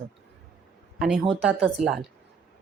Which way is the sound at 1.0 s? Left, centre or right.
Centre.